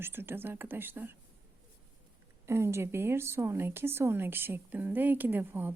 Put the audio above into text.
Oluşturacağız arkadaşlar. Önce bir, sonraki, sonraki şeklinde iki defa.